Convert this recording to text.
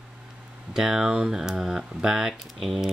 Down, back, and